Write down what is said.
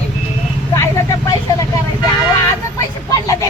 काय ना त्या पैशाला करायचं. अहो, आज पैसे पडले ते.